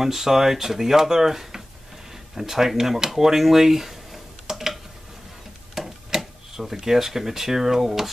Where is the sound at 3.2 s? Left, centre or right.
Centre.